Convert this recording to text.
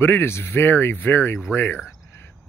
But it is very, very rare.